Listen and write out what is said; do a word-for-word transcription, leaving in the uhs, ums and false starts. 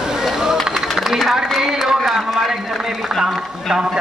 बिहार के ही लोग हमारे घर में भी काम काम।